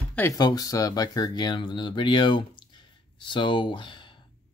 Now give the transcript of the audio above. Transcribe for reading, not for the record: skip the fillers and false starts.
Hey folks, back here again with another video. So,